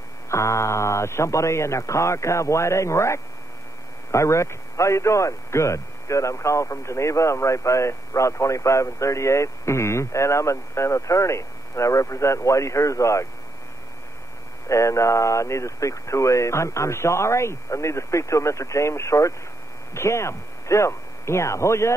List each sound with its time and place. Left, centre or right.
0.3 s a man's voice: left
14.7 s a man's voice: left